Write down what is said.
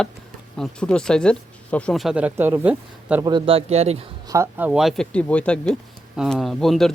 ছোটো সাইজের, সবসময় সাথে রাখতে পারবে। তারপরে the caring wife একটি বই থাকবে বোনদের।